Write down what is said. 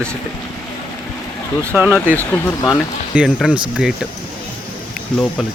పరిస్థితి చూస్తాను, తీసుకుంటున్నారు బాగానే. ఇది ఎంట్రన్స్ గేట్ లోపలికి.